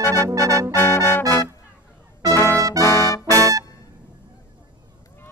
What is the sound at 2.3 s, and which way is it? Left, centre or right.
Brass instrument, left.